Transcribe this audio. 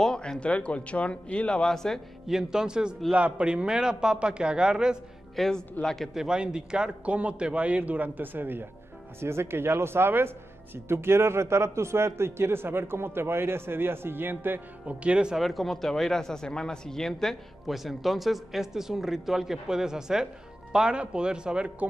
Entre el colchón y la base, y entonces la primera papa que agarres es la que te va a indicar cómo te va a ir durante ese día. Así es de que ya lo sabes, si tú quieres retar a tu suerte y quieres saber cómo te va a ir ese día siguiente o quieres saber cómo te va a ir a esa semana siguiente, pues entonces este es un ritual que puedes hacer para poder saber cómo.